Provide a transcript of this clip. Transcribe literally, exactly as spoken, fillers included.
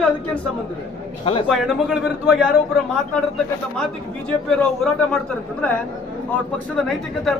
ಅದಕ್ಕೇನು ಸಂಬಂಧ ಇದೆ? ಒಬ್ಬ ಹೆಣ್ಮಗಳ ವಿರುದ್ಧವಾಗಿ ಯಾರೋ ಒಬ್ಬರು ಮಾತನಾಡಿರ್ತಕ್ಕಂಥ ಮಾತಿಗೆ ಬಿಜೆಪಿ ಅವರು ಹೋರಾಟ ಮಾಡ್ತಾರೆ ಅಂತಂದ್ರೆ ಅವ್ರ ಪಕ್ಷದ ನೈತಿಕತೆ.